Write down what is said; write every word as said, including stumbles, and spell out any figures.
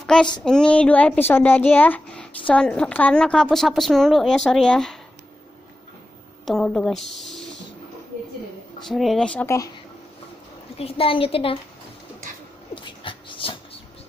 Guys, ini dua episode aja ya. So, karena kehapus-hapus mulu ya, sorry ya. Tunggu dulu guys. Sorry ya guys, oke. Oke, kita lanjutin ya.